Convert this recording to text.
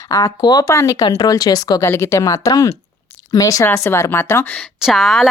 ఆ కోపాన్ని కంట్రోల్ చేసుకోగలిగితే మాత్రం మేషరాశి వారు మాత్రం చాలా.